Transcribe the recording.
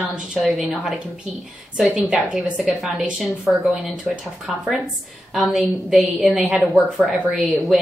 Each other. They know how to compete. So I think that gave us a good foundation for going into a tough conference. They had to work for every win.